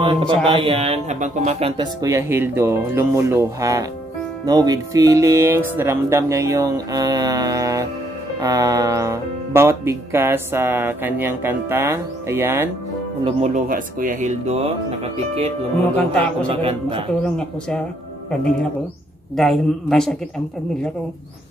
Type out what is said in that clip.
Mga kababayan, habang kumakanta si Kuya Hildo, lumuluha. No, with feelings, ramdam niya yung bawat bigkas sa kanyang kanta. Ayan, lumuluha si Kuya Hildo, nakapikit, lumuluha, Kumakanta ako sa kumakanta. Makatulong ako sa pamilya ko dahil may sakit ang pamilya ko.